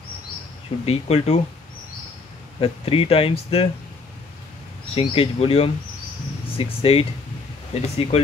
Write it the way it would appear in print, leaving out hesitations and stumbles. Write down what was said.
should equal to 3 times the shrinkage volume 68, that is equal.